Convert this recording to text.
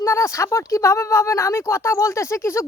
আপনারা সাপোর্ট কিভাবে পাবেন? আমি কথা বলতেছি কিছু।